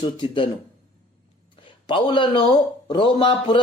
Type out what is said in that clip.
ಸುತ್ತಿದ್ದನು. ಪೌಲನು ರೋಮಾಪುರ.